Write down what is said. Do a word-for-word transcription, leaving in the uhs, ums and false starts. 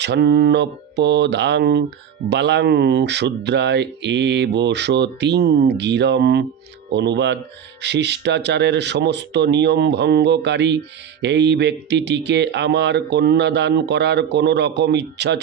ছন্নপদাং বালাং শূদ্রায় এ বসতিং গিরম। অনুবাদ: শিষ্টাচারের সমস্ত নিয়ম ভঙ্গকারী এই ব্যক্তিটিকে আমার কন্যাদান করার কোনো রকম ইচ্ছা।